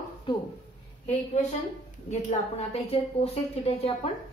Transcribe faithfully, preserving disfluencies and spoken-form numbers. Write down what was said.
two हे equation घेतलं आपण. आता इथे कोसेक थिटाची आपण.